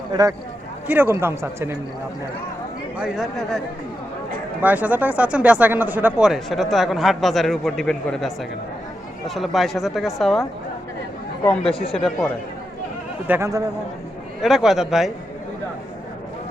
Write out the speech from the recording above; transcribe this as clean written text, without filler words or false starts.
এটা কীরকম দাম চাচ্ছেন এমনি আপনার? 22,000 টাকা চাচ্ছেন। বেচা কেনা তো সেটা পরে, সেটা তো এখন হাট বাজারের উপর ডিপেন্ড করে বেচা কেনা। আসলে 22,000 টাকা চাওয়া, কম বেশি সেটা পরে। একটু দেখান যাবে ভাই? এটা কয় দাঁত ভাই?